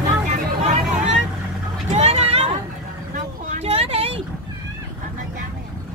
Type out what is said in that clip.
Chưa đâu. Chưa đi.